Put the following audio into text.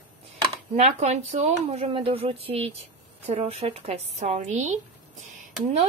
Na końcu możemy dorzucić troszeczkę soli. No.